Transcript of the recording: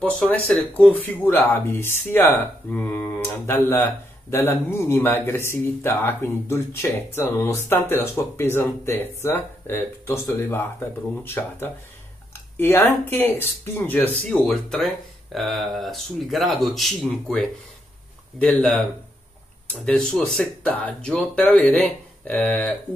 Possono essere configurabili sia dalla minima aggressività, quindi dolcezza, nonostante la sua pesantezza piuttosto elevata e pronunciata, e anche spingersi oltre sul grado 5 del suo settaggio per avere